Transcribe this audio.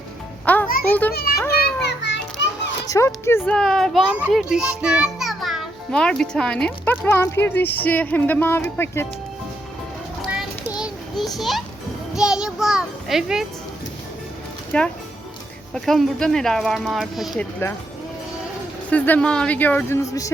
Aa, buldum. Aa, çok güzel. Vampir dişli. De var. Var bir tane. Bak vampir dişi hem de mavi paket. Vampir dişi jelibon. Evet. Gel. Bakalım burada neler var mavi paketle. Siz de mavi gördüğünüz bir şey.